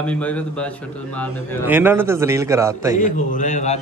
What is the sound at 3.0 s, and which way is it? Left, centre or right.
Speech, left.